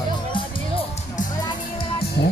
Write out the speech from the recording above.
เวลาดีลูก